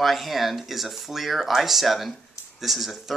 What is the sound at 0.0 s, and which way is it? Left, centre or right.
Speech, centre.